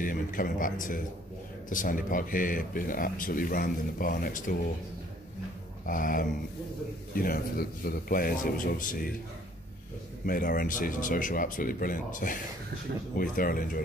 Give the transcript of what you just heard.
And coming back to Sandy Park here, being absolutely rammed in the bar next door. You know, for the players, it was obviously made our end season social absolutely brilliant. So we thoroughly enjoyed it.